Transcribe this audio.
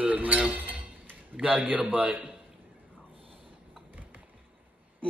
Good, man. Gotta get a bite.